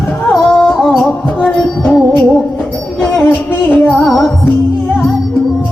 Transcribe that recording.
พ่อพันผูกแม่ไม่อยากเสียลู